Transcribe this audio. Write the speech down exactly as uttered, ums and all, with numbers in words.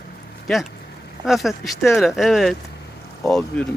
Gel. Aferin işte öyle. Evet. Aferin.